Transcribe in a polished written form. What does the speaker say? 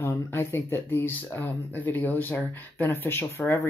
I think that these videos are beneficial for everyone.